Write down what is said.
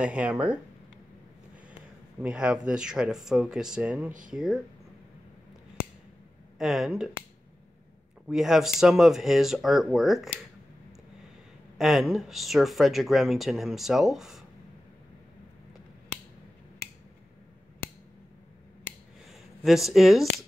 The hammer. Let me have this try to focus in here. And we have some of his artwork and Sir Frederic Remington himself. This is